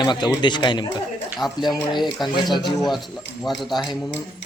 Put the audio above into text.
मागचा उद्देश काय नेमका? आपल्यामुळे एखाद्याचा जीव वाचत आहे म्हणून.